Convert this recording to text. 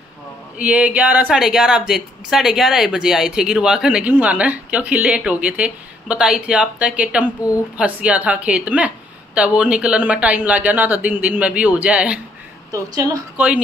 ये 11, 11:30 बजे, 11:30 बजे आए थे गिरवा के गेहूं ने, क्योंकि लेट हो गए थे। बताई थी आप तक कि टेम्पू फंस गया था खेत में, तब वो निकलन में टाइम लग गया ना, तो दिन दिन में भी हो जाए। तो चलो कोई नहीं।